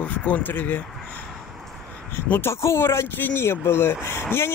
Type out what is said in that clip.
В Контрове. Ну, такого раньше не было. Я не